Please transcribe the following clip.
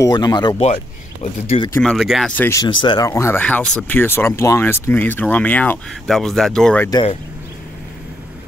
No matter what. Like the dude that came out of the gas station and said, I don't have a house up here, so I don't belong in this community, he's gonna run me out. That was that door right there.